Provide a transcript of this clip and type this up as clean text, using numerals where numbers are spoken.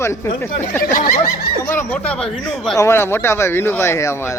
અમારા મોટા ભાઈ વિનુભાઈ. અમારા મોટા ભાઈ વિનુભાઈ છે અમારા.